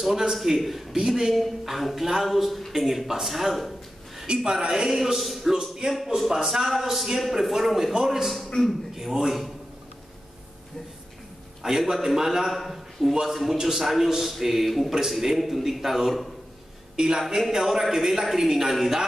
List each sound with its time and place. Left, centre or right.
0.0 s a man's voice: centre
0.9 s a man's voice: centre
1.3 s a man's voice: centre
4.5 s a man's voice: centre
8.5 s a man's voice: centre
8.9 s a man's voice: centre
11.6 s a man's voice: centre
16.9 s a woman's voice: centre
17.4 s a man's voice: centre